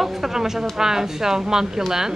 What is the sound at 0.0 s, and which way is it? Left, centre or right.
Speech, centre.